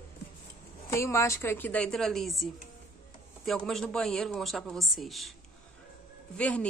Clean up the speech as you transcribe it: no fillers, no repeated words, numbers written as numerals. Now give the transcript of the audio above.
Tem máscara aqui da Hidralize. Tem algumas no banheiro, vou mostrar pra vocês. Verniz.